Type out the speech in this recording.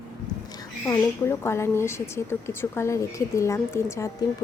অনেকগুলো কলা নিয়ে এসেছে, তো কিছু কলা রেখে দিলাম, 3-4 দিন।